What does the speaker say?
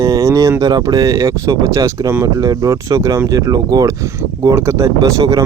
એની અંદર આપણે 150 ગ્રામ એટલે 150 ગ્રામ જેટલો ગોળ કદાચ 200 ગ્રામ.